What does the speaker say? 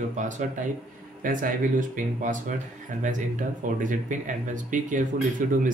Your password type. Friends, I will use pin password, and friends, enter 4-digit pin. And friends, be careful if you do